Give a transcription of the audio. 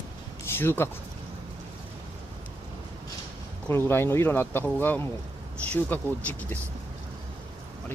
収穫。これぐらいの色になった方がもう収穫時期です。あれ。